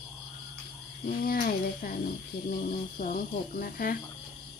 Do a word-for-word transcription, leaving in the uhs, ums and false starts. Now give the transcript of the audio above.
ง่ายๆเลยค่ะหนึ่งขีดหนึ่งหนึ่งสองหกนะคะ